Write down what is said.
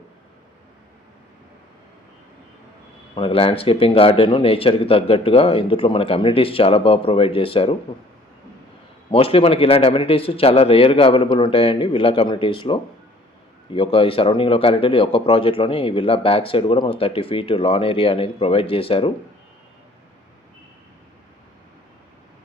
మనకి landscaping garden నేచర్కి తగ్గట్టుగా ఇందులో మనకి అమ్యూనిటీస్ చాలా బాగా ప్రొవైడ్ చేశారు. మోస్ట్లీ మనకి ఇలాంటి అమ్యూనిటీస్ చాలా రేర్గా అవైలబుల్ ఉంటాయండి విల్లా కమ్యూనిటీస్లో. ఈ సరౌండింగ్ లొకాలిటీలో ఈ ఒక్క ప్రాజెక్ట్లోనే ఈ villa back side కూడా మనకు 30 feet lawn area అనేది ప్రొవైడ్ చేశారు.